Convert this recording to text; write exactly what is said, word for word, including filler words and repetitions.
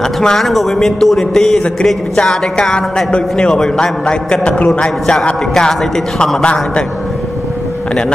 អាត្មាហ្នឹងក៏វាមានតួនាទីសក្រាចវិចារធិការហ្នឹងដែរដូចគ្នា ក៏វាមិនដែលមិនដែលគិតតែខ្លួនឯងចៅអធិការស្អីទេ ធម្មតាហ្នឹងទៅ។ អ្នក